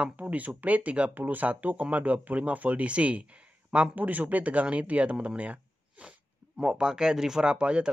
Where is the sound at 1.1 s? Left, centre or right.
Right.